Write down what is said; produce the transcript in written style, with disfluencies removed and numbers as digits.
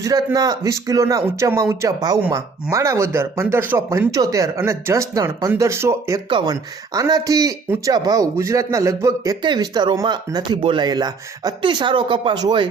ગુજરાતના 20 કિલોના ઊંચામાં ઊંચા ભાવમાં માણાવદર 1575 અને જસદણ 1551. આનાથી ઊંચા ભાવ ગુજરાતના લગભગ એકેય વિસ્તારોમાં નથી બોલાયેલા. અતિ સારો કપાસ હોય.